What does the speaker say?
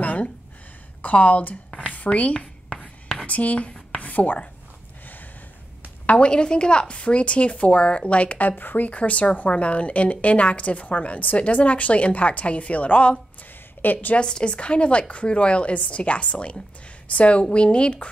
Called free T4. I want you to think about free T4 like a precursor hormone, an inactive hormone. So it doesn't actually impact how you feel at all. It just is kind of like crude oil is to gasoline. So we need